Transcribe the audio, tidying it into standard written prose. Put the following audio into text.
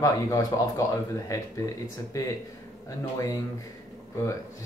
About you guys, but I've got over the head bit. It's a bit annoying, but